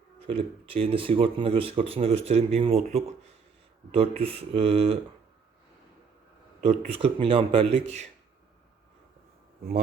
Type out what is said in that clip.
Şöyle şeyinde sigortasını göstereyim. 1000 voltluk 440 miliamperlik.